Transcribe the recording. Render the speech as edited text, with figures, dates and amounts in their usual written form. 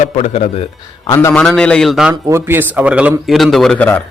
அந்த மனநிலையில்தான் OPS அவர்களும் இருந்து வருகிறார்.